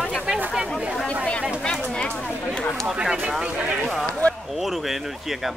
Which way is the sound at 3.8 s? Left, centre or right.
Centre.